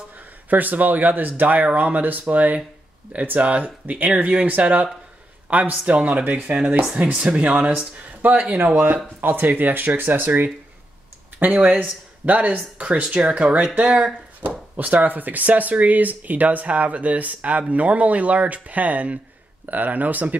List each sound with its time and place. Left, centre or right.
0.5 s speech: right
7.0 s speech: right
8.2 s speech: right
12.3 s speech: right
14.4 s speech: right